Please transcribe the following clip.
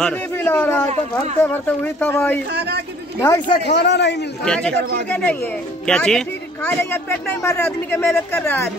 Bill आ रहा है तो भरते भरते वही तबाही, ढंग से खाना नहीं मिलता। क्या चीज? ठीक है नहीं है। क्या चीज? खा रही है, पेट नहीं भर रहा, आदमी के मेहनत कर रहा है।